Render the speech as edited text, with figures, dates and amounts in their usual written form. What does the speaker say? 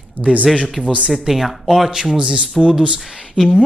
Desejo que você tenha ótimos estudos e